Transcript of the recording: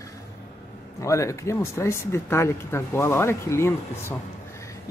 Olha, eu queria mostrar esse detalhe aqui da gola. Olha que lindo, pessoal.